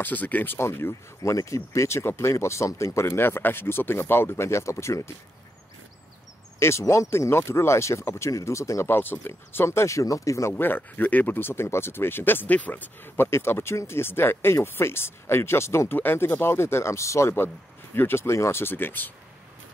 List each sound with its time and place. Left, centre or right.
0.0 s speech: left
0.6 s speech: left
6.6 s speech: left
10.5 s speech: left